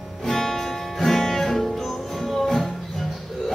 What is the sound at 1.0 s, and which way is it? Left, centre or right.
Music, centre.